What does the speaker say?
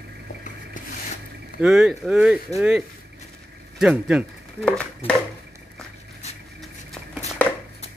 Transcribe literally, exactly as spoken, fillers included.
Ơi ơi ơi. Deng deng.